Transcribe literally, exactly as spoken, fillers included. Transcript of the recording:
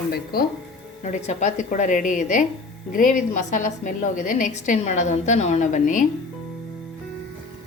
ಬೇಕು ನೋಡಿ, ಚಪಾತಿ ಕೂಡ ರೆಡಿ ಇದೆ. ಗ್ರೇವಿದು ಮಸಾಲ ಸ್ಮೆಲ್ ಹೋಗಿದೆ. ನೆಕ್ಸ್ಟ್ ಏನು ಮಾಡೋದು ಅಂತ ನೋಡೋಣ ಬನ್ನಿ.